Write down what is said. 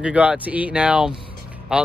We're gonna go out to eat now. I don't